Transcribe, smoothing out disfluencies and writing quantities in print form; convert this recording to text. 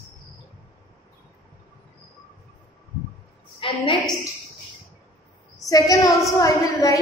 And next, second also I will write.